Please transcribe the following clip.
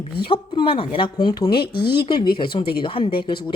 위협뿐만 아니라 공통의 이익을 위해 결성되기도 한데, 그래서 우리